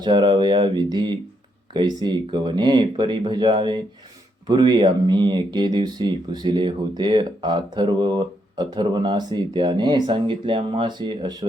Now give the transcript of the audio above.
आचारावया विधी कैसी कवने परी भजावे. पूर्वी आम्ही एके दिवसी पुसिले होते अथर्वणासी, त्याने सांगितले आम्हासी.